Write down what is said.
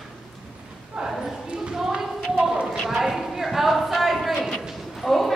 Good. Let's keep going forward, right into your outside rein. Over.